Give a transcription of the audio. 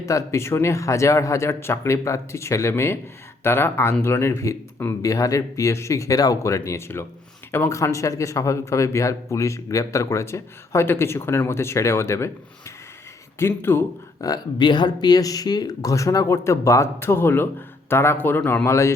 তার পিছনে হাজার হাজার চাকরি প্রার্থী ছেলে মেয়ে তারা আন্দোলনের বিহারের পিএসসি ঘেরাও করে নিয়েছিল এবং খান স্যারকে স্বাভাবিকভাবে বিহার পুলিশ গ্রেপ্তার করেছে, হয়তো কিছুক্ষণের মধ্যে ছেড়েও দেবে। কিন্তু বিহার পিএসসি ঘোষণা করতে বাধ্য হলো তারা কোনো।